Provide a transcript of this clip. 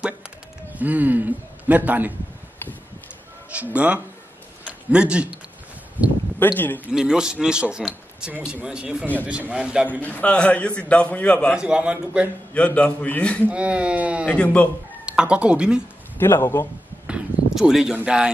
Dúpẹ́. Mẹ́ta ni, ṣùgbọ́n méjì Méjì ni. Ni mi ó ní sọ fún ẹ, tí mo sì máa ń ṣe é fún yàn tó sì máa ń dá mi lójú. Ah, yóò sì dá fún yín, bàbá. Wọ́n sì wá máa ń dúpẹ́. Yóò dá fún yín. Ẹ jẹ́ n gbọ́. Àkọ́kọ́, òbí mi. Kí làkọ́kọ́? Tí ò lè yọ̀ǹda.